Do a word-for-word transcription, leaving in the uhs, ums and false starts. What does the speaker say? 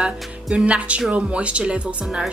Your natural moisture levels and nourishment.